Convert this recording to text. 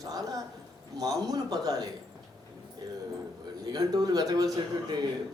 చాలా మామూలు పదాలే, నిఘంటువులు వెతకవలసినటువంటి.